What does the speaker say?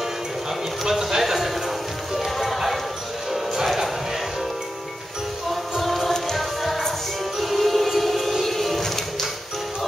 一発早かったから。早かったね。